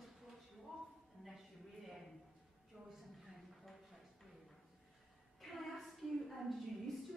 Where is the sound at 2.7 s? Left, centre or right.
Centre.